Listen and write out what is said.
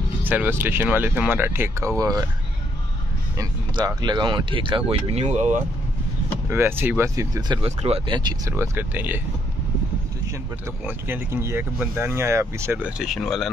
Service station वाले से हमारा ठेका हुआ है, मजाक लगा हुआ, ठेका कोई भी नहीं हुआ हुआ, वैसे ही बस इनसे सर्विस करवाते हैं, अच्छी सर्विस करते हैं। ये स्टेशन पर तो पहुंच गए, लेकिन ये है कि बंदा नहीं आया अभी सर्विस स्टेशन वाला।